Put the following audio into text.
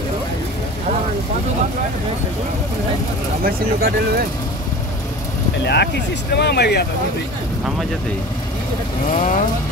મશીનનું કાઢેલું હે. એટલે આખી સિસ્ટમ આમ આવી આ તો બધી. આમાં જ હતી. હા.